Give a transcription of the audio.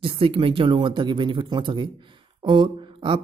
जिससे कि मैक्सिमम लोगों तक ये बेनिफिट पहुंच सके। और आप।